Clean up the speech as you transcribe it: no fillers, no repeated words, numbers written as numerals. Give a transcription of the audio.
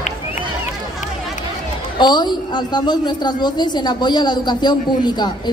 Hoy alzamos nuestras voces en apoyo a la educación pública.